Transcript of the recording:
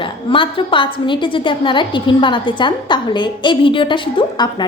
মাত্র 5 মিনিটে যদি আপনারা টিফিন বানাতে চান তাহলে এই ভিডিওটা শুধু আপনার।